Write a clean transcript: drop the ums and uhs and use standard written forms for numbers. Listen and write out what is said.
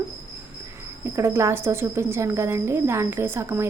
ఇక్కడ గ్లాస్తో చూపించాను కదండి, దాంట్లో సగం.